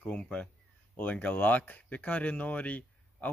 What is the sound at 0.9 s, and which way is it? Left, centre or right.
Speech, left.